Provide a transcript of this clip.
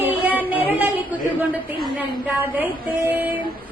ನೆರಳಲ್ಲಿ ಕುತ್ಕೊಂಡು ತಿನ್ನಂಗಾಗೈತೆ.